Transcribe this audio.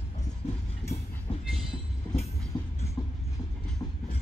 (no speech)